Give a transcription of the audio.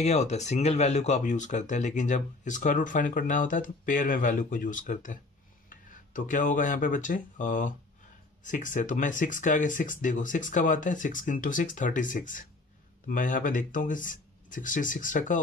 क्या होता है, सिंगल वैल्यू को आप यूज़ करते हैं, लेकिन जब square root find करना होता है तो पेयर में वैल्यू को यूज़ करते हैं। तो क्या होगा यहाँ पे बच्चे, 6 है तो मैं 6 के आगे 6 देखो, 6 कब आता है, 6 इंटू 6 36। तो मैं यहाँ पे देखता हूँ कि 66 रखा।